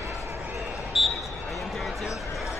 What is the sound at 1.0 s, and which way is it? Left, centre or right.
Basketball bounce, centre.